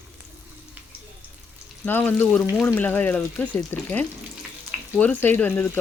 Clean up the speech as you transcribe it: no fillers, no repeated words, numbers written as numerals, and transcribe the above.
நான் வந்து ஒரு 3 மிளகாய் அளவுக்கு சேர்த்துருக்கேன். ஒரு சைடு வெந்ததுக்கு.